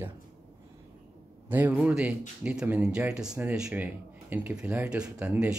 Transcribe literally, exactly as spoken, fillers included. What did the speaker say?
دا یو ورور دی، دې ته meningitis نه دی شوی، encephalitis ورته نه دی.